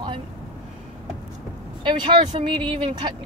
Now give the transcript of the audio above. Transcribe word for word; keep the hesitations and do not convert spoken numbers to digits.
I'm, it was hard for me to even cut.